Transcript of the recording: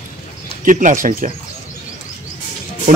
कितना संख्या?